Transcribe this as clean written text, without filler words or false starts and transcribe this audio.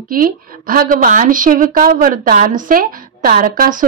कि भगवान शिव का वरदान से तारकासुर।